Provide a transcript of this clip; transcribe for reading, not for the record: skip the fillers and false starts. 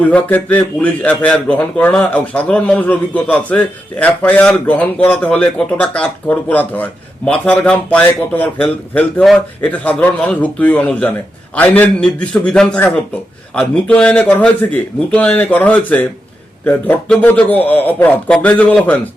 বিভাগ ক্ষেত্রে police FIR গ্রহণ করে না এবং সাধারণ মানুষের অভিজ্ঞতা আছে এফআইআর গ্রহণ করাতে হলে কতটা কাঠখড় পোড়াতে হয়, মাথার ঘাম পায়ে কতবার ফেলতে হয়, এটা সাধারণ মানুষ, ভুক্তভোগী মানুষ জানে। আইনের নির্দিষ্ট বিধান থাকা সত্ত্বেও। আর নূতন আইনে করা হয়েছে কি, নূতন আইনে করা হয়েছে ধর্তব্য অপরাধ, কগনাইজেবল অফেন্স।